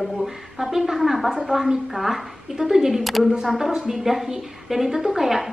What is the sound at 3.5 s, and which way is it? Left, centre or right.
A woman's voice, centre.